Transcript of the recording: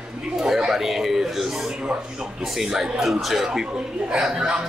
Everybody in here just seem like cool, chill people.